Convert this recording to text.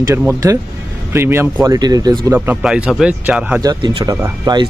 প্রিন্টের মধ্যে প্রিমিয়াম কোয়ালিটির এই ড্রেসগুলো আপনার প্রাইস হবে 4300 টাকা। প্রাইস।